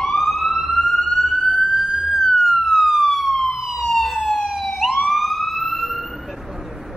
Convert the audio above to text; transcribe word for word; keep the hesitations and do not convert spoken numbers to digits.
(no speech)